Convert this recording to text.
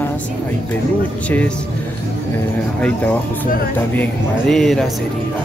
Hay peluches, hay trabajos también en madera, serigrafía.